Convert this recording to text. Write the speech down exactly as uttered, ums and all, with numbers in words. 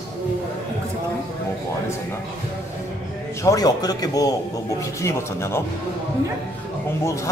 엊그저께요? 뭐, 뭐 안 했었나? 셔리 엊그저께 뭐, 뭐, 뭐 비키니 입었었냐 너? 아니요? 홍보.